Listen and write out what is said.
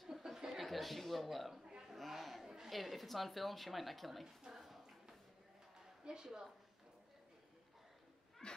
Because she will, if it's on film, she might not kill me. Yes, she will.